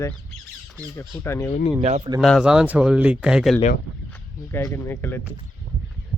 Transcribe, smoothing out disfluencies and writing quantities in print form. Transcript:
એ કે ખૂટાની એવું નહીં ને, આપણે ના જવાનું છે ઓલી ગાયકલ લેવા, ગાયકલ મેકલ હતી.